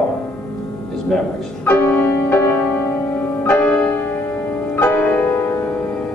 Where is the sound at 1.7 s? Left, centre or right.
Left.